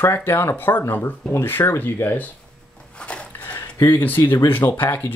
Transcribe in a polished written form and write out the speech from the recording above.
Track down a part number I wanted to share with you guys. Here you can see the original package.